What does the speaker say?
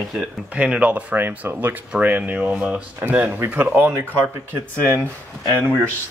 And painted all the frames so it looks brand new almost. And then we put all new carpet kits in, and we are